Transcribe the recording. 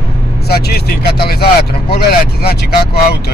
Sa čistim katalizatorom. Pogledajte znači kako auto.